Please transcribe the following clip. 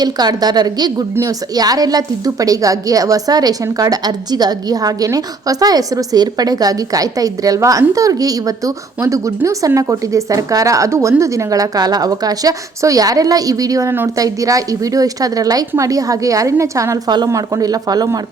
ಕಾರ್ಡ್ದಾರರಿಗೆ good news. ಯಾರೆಲ್ಲ ತಿದ್ದುಪಡಿಗಾಗಿ, ಹೊಸ ration card ಅರ್ಜಿಗಾಗಿ, ಹಾಗೇನೆ ಹೊಸ ಹೆಸರು ಸೇರ್ಪಡೆಗಾಗಿ ಕಾಯ್ತಾ ಇದ್ರಲ್ವಾ, ಅಂಥವ್ರಿಗೆ ಇವತ್ತು ಒಂದು ಗುಡ್ ನ್ಯೂಸ್ ಅನ್ನ ಕೊಟ್ಟಿದೆ ಸರ್ಕಾರ. ಅದು ಒಂದು ದಿನಗಳ ಕಾಲ ಅವಕಾಶ. ಸೊ ಯಾರೆಲ್ಲ ಈ ವಿಡಿಯೋನ ನೋಡ್ತಾ ಇದ್ದೀರಾ, ಈ ವಿಡಿಯೋ ಇಷ್ಟ ಆದರೆ ಲೈಕ್ ಮಾಡಿ. ಹಾಗೆ ಯಾರೆಲ್ಲ ಚಾನಲ್ ಫಾಲೋ ಮಾಡ್ಕೊಂಡಿಲ್ಲ, ಫಾಲೋ.